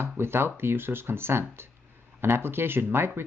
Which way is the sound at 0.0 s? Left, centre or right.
Right.